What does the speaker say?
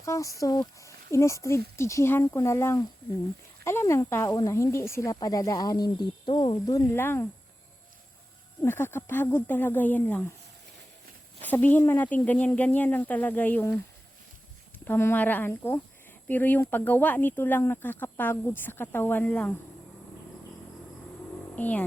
Kaso, inestrategihan ko na lang. Alam ng tao na hindi sila padadaanin dito. Dun lang. Nakakapagod talaga yan lang. Sabihin man natin ganyan-ganyan lang talaga yung pamamaraan ko. Pero yung paggawa nito lang nakakapagod sa katawan lang. Ayan.